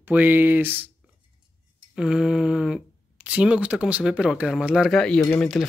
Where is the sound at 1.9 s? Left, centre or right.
Centre.